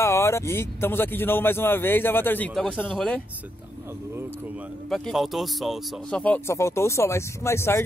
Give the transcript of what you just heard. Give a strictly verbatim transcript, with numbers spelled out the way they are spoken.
Hora. E estamos aqui de novo mais uma vez. Avatarzinho, tá gostando do rolê? Você tá maluco, mano. Pra quem... Faltou o sol só. Só, fal... só faltou o sol, mas mais tarde.